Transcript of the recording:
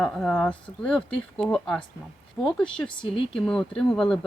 Особливо в тих, в кого астма. Поки що всі ліки ми отримували.